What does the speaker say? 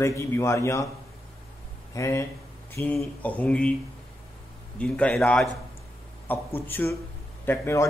की बीमारियां हैं, थीं और होंगी, जिनका इलाज अब कुछ टेक्नोलॉजी।